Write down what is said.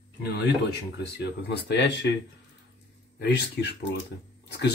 Не, ну, на вид очень красиво, как настоящие рижские шпроты. Скажи.